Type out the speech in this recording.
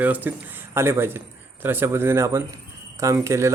व्यवस्थित आले पाहिजेत. तर अशा पद्धतीने आपण काम केलेलं.